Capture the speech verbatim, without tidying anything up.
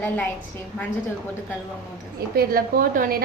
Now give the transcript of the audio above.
ஆயிடுச்சு. மஞ்சள் தூள் போட்டு கழுவும் போது. இப்போ இதில் போட்டோன்னே.